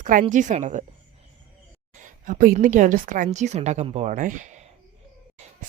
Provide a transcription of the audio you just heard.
സ്ക്രഞ്ചീസാണത്. അപ്പോൾ ഇന്ന് ഞാനൊരു സ്ക്രഞ്ചീസ് ഉണ്ടാക്കാൻ പോവാണേ.